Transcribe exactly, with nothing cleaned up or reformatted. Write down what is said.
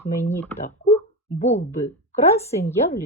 Мені таку, був би красень я в.